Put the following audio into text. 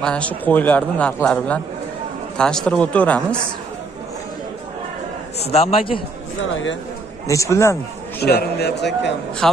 Mana shu qo'ylarni narxlari bilan tanishtirib o'taveramiz. Sizdanmi aka? Bizdan aka. Nechi puldan? 3,5 deyapmiz aka.